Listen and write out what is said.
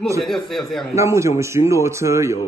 目前就只有这样。那目前我们巡逻车有。